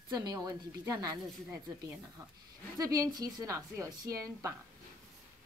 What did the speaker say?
这没有问题。比较难的是在这边了哈。这边其实老师有先把。